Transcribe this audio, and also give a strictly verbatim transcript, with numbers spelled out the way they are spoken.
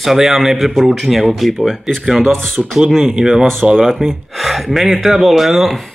Sada ja vam ne preporučujem njegove klipove. Iskreno, dosta su čudni i veoma su odvratni. Meni je trebalo jedno.